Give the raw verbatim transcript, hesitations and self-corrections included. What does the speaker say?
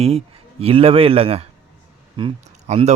இல்லவே இல்லைங்க. ம் அந்த.